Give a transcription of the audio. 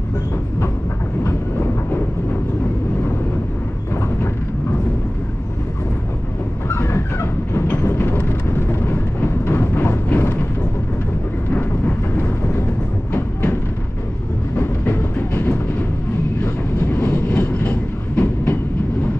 (no speech)